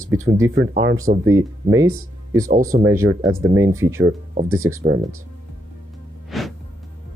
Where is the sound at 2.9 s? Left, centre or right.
Centre.